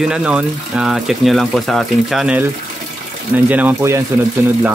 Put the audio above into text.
Na noon, check nyo lang po sa ating channel. Nandiyan naman po yan, sunod-sunod lang.